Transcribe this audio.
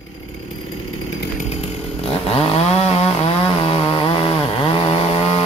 (no speech)